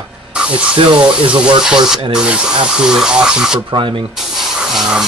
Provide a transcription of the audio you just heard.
It still is a workhorse, and it is absolutely awesome for priming.